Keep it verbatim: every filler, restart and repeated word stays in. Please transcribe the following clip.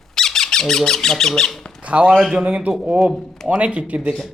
এই যে বাচ্চাগুলো খাওয়ার জন্য কিন্তু ও অনেক অ্যাক্টিভ দেখেন।